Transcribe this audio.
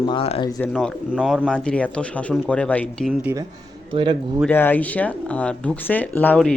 এই যে নর নর মাদির এত শাসন করে ভাই, ডিম দিবে। তো এরা ঘুরে আইসা ঢুকছে লাউরি।